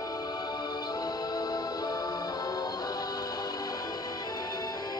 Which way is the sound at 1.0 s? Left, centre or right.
Left.